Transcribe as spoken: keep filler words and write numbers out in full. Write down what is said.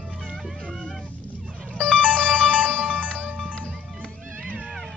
(no speech)